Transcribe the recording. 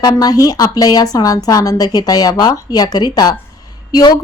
पर्यटकांनाही आपल्या या सणांचा आनंद घेता यावा याकरिता योग.